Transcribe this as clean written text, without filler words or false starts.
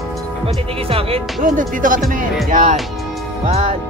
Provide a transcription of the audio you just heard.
Ba't titigil sa akin? Doon, dito ka tumingin. Yan. One.